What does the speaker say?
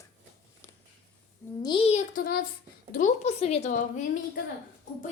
Мені як то раз друг посовітував, він мені казав, купи.